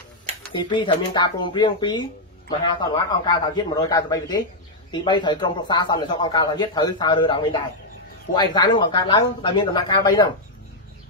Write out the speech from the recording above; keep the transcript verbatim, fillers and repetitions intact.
ទីពីរត្រូវមានការព្រមព្រៀងពីមហាសន្និបាតអង្គការសហជាតិមួយរយកៅសិបបីប្រទេសទីបីត្រូវក្រុមប្រឹក្សាសន្តិសុខអង្គការសហជាតិត្រូវសើរើឡើងវិញដែរពួកឯកសារហ្នឹងបង្កើតឡើងដោយមានដំណាក់កាលបីហ្នឹង។